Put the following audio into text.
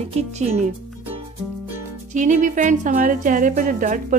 कि चीनी। चीनी भी फ्रेंड्स हमारे चेहरे पर जो डर्ट।